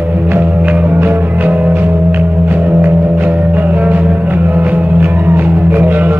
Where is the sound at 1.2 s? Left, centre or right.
Right.